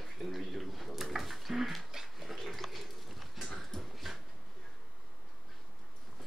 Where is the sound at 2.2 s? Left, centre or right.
Centre.